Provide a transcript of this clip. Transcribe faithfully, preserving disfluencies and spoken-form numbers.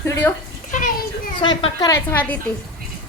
Video स्वयंपाक करायचा हा देते.